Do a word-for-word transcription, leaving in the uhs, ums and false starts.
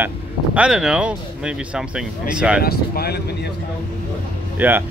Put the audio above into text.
I don't know, maybe something inside. Maybe you can ask the pilot when he has to go. Yeah.